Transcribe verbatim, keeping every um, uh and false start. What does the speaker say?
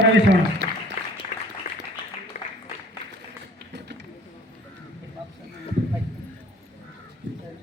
ಗೌರವಿಸೋಣ.